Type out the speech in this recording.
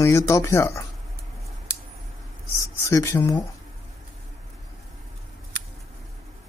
用一个刀片儿碎屏幕。